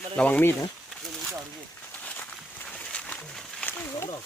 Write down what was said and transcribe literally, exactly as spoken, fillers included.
ระวังมีดนะ สองดอก